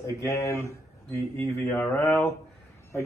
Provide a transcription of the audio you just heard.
Again, the EVRL.